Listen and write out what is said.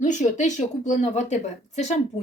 Ну що, те, що куплено в АТБ. Це шампунь.